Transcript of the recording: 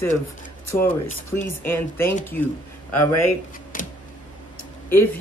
Taurus, please and thank you. All right. If